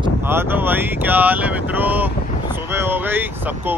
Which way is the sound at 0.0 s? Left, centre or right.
Centre.